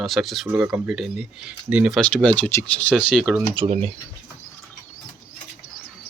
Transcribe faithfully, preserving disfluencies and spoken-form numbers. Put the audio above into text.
సక్సెస్ఫుల్గా కంప్లీట్ అయింది. దీన్ని first batch chicks వచ్చేసి ఇక్కడ ఉంది చూడండి.